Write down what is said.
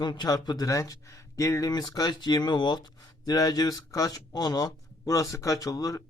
Çarpı direnç. Gerilimimiz kaç? 20 volt. Direncimiz kaç? 10 ohm. Burası kaç olur?